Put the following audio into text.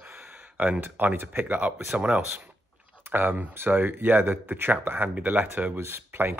and I need to pick that up with someone else. So yeah, the chap that handed me the letter was playing.